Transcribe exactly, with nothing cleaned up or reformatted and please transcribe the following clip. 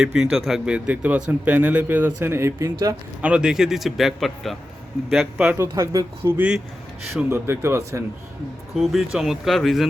এই প্রিন্টটা থাকবে। দেখতে পাচ্ছেন, প্যানেলে পেয়ে যাচ্ছেন এই প্রিন্টটা। আমরা দেখিয়ে দিচ্ছি ব্যাক পার্টটা। ব্যাক পার্টও থাকবে খুবই সুন্দর, দেখতে পাচ্ছেন, খুবই চমৎকার রিজন।